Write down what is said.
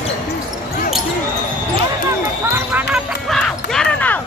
Get in them. They're trying to run out the clock. Get in them.